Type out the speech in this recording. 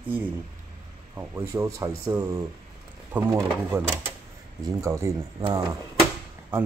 10，好，维修彩色喷墨的部分哦，已经搞定了。那。